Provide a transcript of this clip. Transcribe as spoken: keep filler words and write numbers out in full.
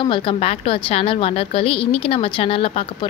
Welcome back to our channel Wonder Curly. இன்றைக்கி நம்ம சேனலில் பார்க்க போகிற